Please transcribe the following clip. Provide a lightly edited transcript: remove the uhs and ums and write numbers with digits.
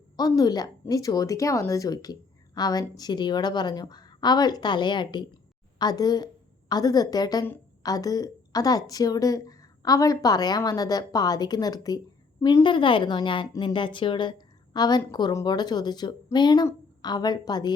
ഒന്നുമില്ല, നീ ചോദിക്കാൻ വന്നത് ചോദിക്ക്, അവൻ ചിരിയോടെ പറഞ്ഞു. അവൾ തലയാട്ടി. അത് അത് ദത്തേട്ടൻ, അത് അത് അച്ഛയോട്. അവൾ പറയാൻ വന്നത് പാതിക്ക് നിർത്തി. മിണ്ടരുതായിരുന്നോ ഞാൻ നിന്റെ അച്ഛയോട്? അവൻ കുറുമ്പോടെ ചോദിച്ചു. വേണം, അവൾ പതിയെ.